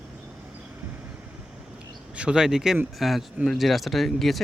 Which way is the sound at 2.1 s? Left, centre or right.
Centre.